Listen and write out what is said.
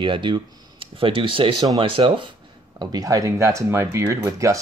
If I do say so myself, I'll be hiding that in my beard with